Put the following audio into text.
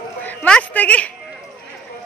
मस्त की।